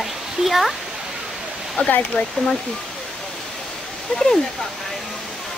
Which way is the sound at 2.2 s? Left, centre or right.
Left.